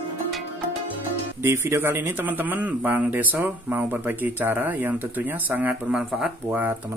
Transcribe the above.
Di video kali ini teman-teman, Bang Deso mau berbagi cara yang tentunya sangat bermanfaat buat teman-teman.